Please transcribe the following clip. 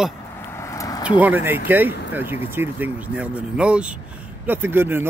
208K. As you can see, the thing was nailed in the nose. Nothing good in the